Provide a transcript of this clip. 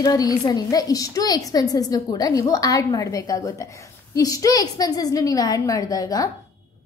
ಇರೋ ರೀಸನಿಂದ ಇಷ್ಟು ಎಕ್ಸ್ಪೆನ್ಸಸ್ನು ಕೂಡ ನೀವು ಆ್ಯಡ್ ಮಾಡಬೇಕಾಗುತ್ತೆ. ಇಷ್ಟು ಎಕ್ಸ್ಪೆನ್ಸಸ್ನು ನೀವು ಆ್ಯಡ್ ಮಾಡಿದಾಗ.